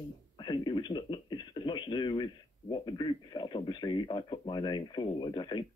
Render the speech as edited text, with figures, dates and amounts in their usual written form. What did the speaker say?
I think it was it's as much to do with what the group felt. Obviously, I put my name forward. I think.